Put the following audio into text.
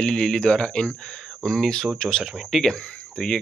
Lily द्वारा इन 1964 में, ठीक है। तो ये।